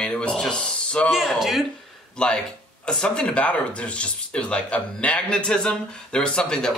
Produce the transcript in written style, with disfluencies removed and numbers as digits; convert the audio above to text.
It was just so... Yeah, dude. Like, something about her, there's just, it was like a magnetism. There was something that